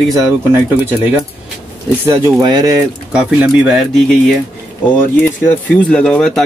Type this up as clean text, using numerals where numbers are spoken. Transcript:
के साथ कनेक्ट होकर चलेगा। इसके साथ जो वायर है काफ़ी लंबी वायर दी गई है और ये इसके साथ फ्यूज़ लगा हुआ है।